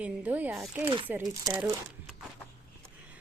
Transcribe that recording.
ಎಂದು ಯಾಕೆ ಹೆಸರಿಟ್ಟರು?